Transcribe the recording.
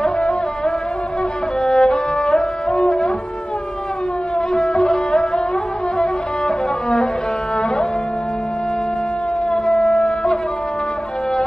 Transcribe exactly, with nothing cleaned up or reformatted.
(no speech)